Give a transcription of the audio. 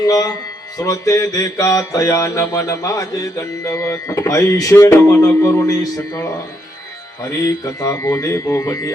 श्रोते देखा तया नमन माझे दंडवत. ऐशे नमन करुणी सकळा, हरी कथा बोले बोबडी.